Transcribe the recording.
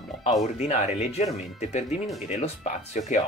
a ordinare leggermente per diminuire lo spazio che ho.